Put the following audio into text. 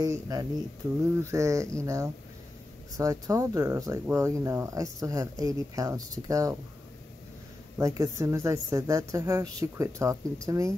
And I need to lose it, you know. So I told her, I was like, well, you know, I still have 80 pounds to go. Like, as soon as I said that to her, she quit talking to me.